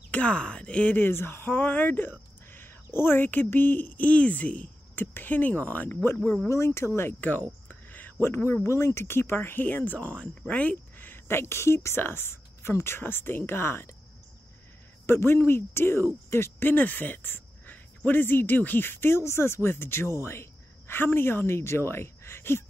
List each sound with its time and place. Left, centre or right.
0.1 s speech: centre
6.5 s speech: left
7.2 s speech: left
7.6 s a sound: left
8.6 s speech: left
15.0 s speech: left
16.7 s speech: left